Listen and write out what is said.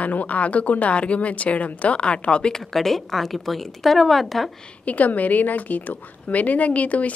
తను ఆగకుండా ఆర్గ్యుమెంట్ చేయడంతో ఆ టాపిక్ అక్కడే ఆగిపోయింది. తర్వాత ఇక మెరీనా గీతు.